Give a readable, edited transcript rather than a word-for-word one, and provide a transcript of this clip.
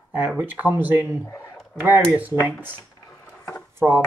which comes in various lengths from